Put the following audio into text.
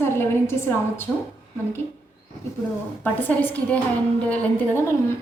Or 11 inches రావచ్చు మనకి. ఇప్పుడు పట్టు శారీస్కి ఇదే హ్యాండ్ లెంత్ కదా, మనం.